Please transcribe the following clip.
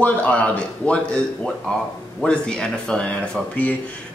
What is the NFL and NFLPA?